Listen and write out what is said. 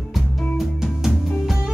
(no speech)